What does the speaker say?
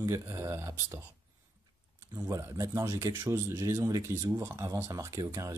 App Store. Donc voilà, maintenant j'ai quelque chose, j'ai les onglets qui s'ouvrent. Avant ça marquait aucun résultat.